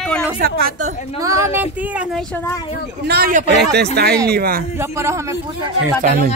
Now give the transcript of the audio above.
Con los zapatos. No, mentira, no he hecho nada. No, yo por Este es Tiny, va. Yo por eso me puse el pantalón.